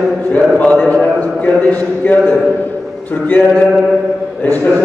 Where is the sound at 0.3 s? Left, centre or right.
Left.